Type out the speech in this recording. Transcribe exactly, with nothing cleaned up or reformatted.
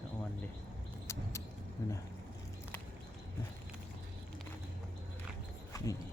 อ่อนเด้ นั่นนะ นี่.